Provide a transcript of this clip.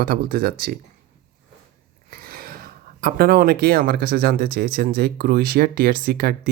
কথা বলতে যাচ্ছি। আপনারা অনেকেই আমার কাছে জানতে চেয়েছেন যে ক্রোয়েশিয়ার টিআরসি কার্ড।